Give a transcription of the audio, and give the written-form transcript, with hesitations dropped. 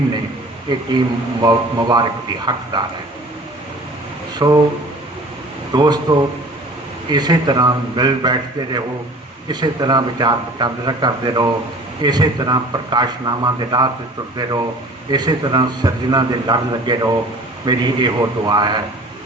نیں، ایہہ ٹیم مبارک دی حقدار ہے۔ سو دوستو، اسے طرح مل بیٹھدے رہو، اسے طرح وچار وٹاندرا کردے رہو، اسے طرح پرکاشناواں دے راہ تے تردے رہو، اسے طرح سرجنا دے لڑ لگے رہو۔ میری ایہو دعا ہے۔